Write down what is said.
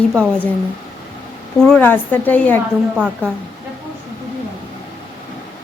পাওয়া যায় না, পুরো রাস্তাটাই একদম পাকা।